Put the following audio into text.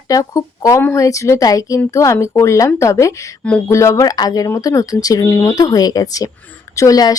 খুব কম হয়েছিল তাই কিন্তু আমি করলাম, তবে মুখগুলো আবার আগের মতো নতুন চিরুনির মতো হয়ে গেছে। চলে।